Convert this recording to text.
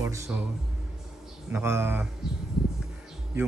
So naka yung